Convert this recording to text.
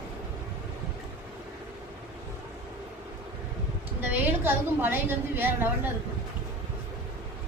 இந்த வெயிலுக்கு அதுக்கும் பழைய கஞ்சி வேற லெவலில் இருக்கும்.